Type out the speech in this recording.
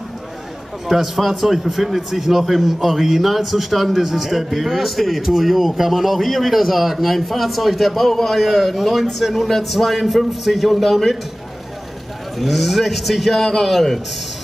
Das Fahrzeug befindet sich noch im Originalzustand. Es ist der Birthday to you, kann man auch hier wieder sagen. Ein Fahrzeug der Baureihe 1952 und damit 60 Jahre alt.